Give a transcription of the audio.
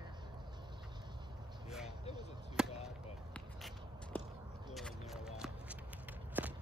Yeah, it wasn't too bad, but still in there a lot.